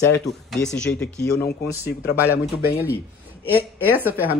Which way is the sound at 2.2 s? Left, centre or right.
Centre.